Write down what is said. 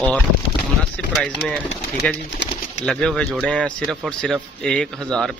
और मुनासिब प्राइस में है, ठीक है जी। लगे हुए जोड़े हैं, सिर्फ और सिर्फ 1000।